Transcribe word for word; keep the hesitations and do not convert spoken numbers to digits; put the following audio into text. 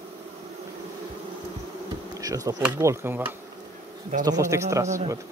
Și ăsta a fost gol cândva. Ăsta a fost Da, da, da, da, da, da, da. extras, văd.